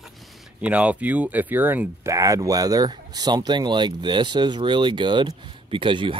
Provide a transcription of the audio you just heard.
You know, if you're in bad weather, something like this is really good because you